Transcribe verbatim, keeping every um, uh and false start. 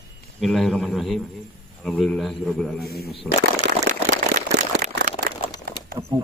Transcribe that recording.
Bismillahirrahmanirrahim. Alhamdulillahirabbil alamin. Tepuk.